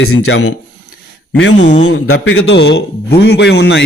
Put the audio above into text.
ప్రవేశించాము. మేము దప్పికతో భూమిపై ఉన్న.